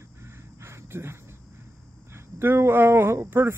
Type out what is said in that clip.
Duo.